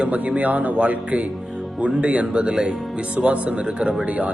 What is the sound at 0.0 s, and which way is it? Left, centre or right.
Speech, right.